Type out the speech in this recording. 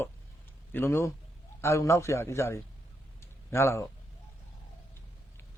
ဒီလိုမျိုးအာရုံနောက်စရာကိစ္စတွေများလာတော့။